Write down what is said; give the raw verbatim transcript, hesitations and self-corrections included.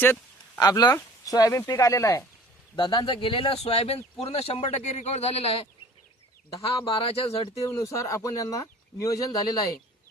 आपलं सोयाबीन पीक आलेलं आहे. दादांचं गेलेलं सोयाबीन पूर्ण शंभर टक्के रिकवर झालेलं आहे. दहा बाराच्या झडतीनुसार आपण यांना नियोजन झालेलं आहे.